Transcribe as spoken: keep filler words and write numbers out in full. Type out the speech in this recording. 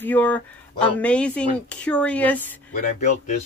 Your Well, amazing, when, curious... When, when I built this